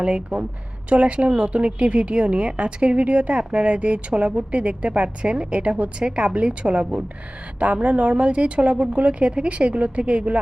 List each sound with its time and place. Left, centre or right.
0.0 s a woman's voice: right